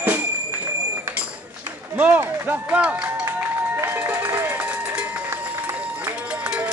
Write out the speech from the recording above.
Mort, ça repart.